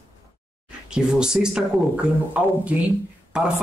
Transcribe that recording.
Que você está colocando alguém para